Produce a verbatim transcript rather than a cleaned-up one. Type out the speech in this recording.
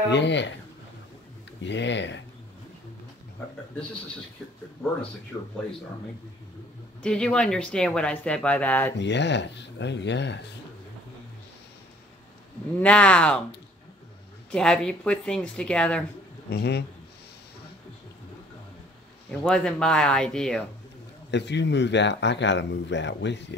Yeah. Yeah. Uh, This is a secure, we're in a secure place, aren't we? Did you understand what I said by that? Yes. Oh, yes. Now, to have you put things together? Mm-hmm. It wasn't my idea. If you move out, I gotta move out with you.